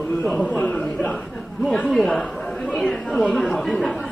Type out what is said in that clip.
如果是我，是我就跑步了。